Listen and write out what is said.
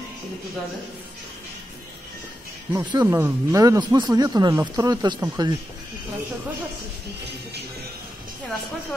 Или туда, да? Ну все, наверное, смысла нету, наверное, на второй этаж там ходить. Просто тоже открыто. Не, насколько.